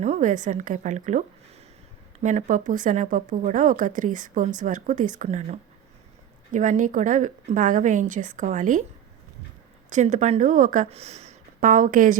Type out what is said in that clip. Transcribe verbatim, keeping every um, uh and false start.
వేరుశనగకాయ పలుకులు, మినపప్పు, శనగపప్పు కూడా ఒక త్రీ స్పూన్స్ వరకు తీసుకున్నాను. ఇవన్నీ కూడా బాగా వేయించేసుకోవాలి. చింతపండు ఒక పావు కేజీ.